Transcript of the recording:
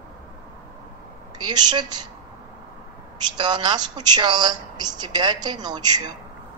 Пишет, что она скучала без тебя этой ночью.